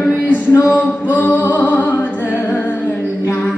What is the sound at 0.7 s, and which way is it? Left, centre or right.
Music, left.